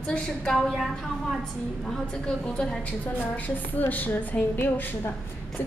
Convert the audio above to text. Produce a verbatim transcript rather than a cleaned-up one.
这是高压碳化机，然后这个工作台尺寸呢是四十乘以六十的。这。